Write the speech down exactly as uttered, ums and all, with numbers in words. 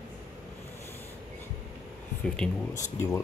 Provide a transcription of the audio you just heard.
fifteen volts, fifty volt.